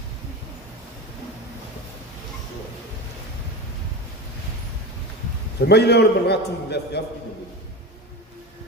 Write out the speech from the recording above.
Fai mai lea o le manatu i le afiafi lenei.